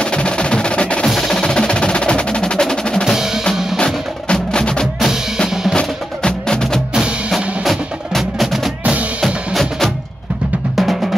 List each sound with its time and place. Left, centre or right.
0.0 s percussion: centre
1.0 s music: centre
3.7 s wood block: centre
5.8 s music: centre
7.0 s percussion: centre
7.6 s wood block: centre
9.2 s music: centre